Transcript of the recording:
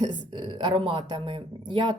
з ароматами. Я